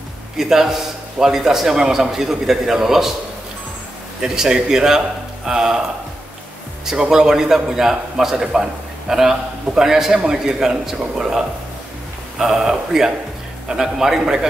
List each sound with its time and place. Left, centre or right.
0.4 s a man's voice: centre
4.2 s a man's voice: centre
6.9 s a man's voice: centre